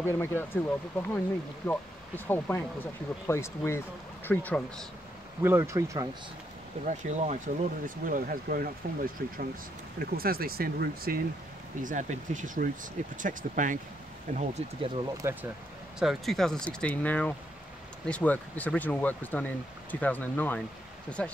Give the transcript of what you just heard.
Be able to make it out too well, but behind me you've got this whole bank was actually replaced with tree trunks, willow tree trunks that are actually alive. So a lot of this willow has grown up from those tree trunks, and of course as they send roots in, these adventitious roots, it protects the bank and holds it together a lot better. So 2016 now, this original work was done in 2009, so it's actually